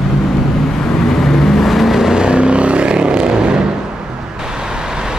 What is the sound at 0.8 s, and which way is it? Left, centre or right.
Vehicle, centre.